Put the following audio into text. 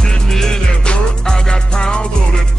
Get me in that work, I got pounds of that.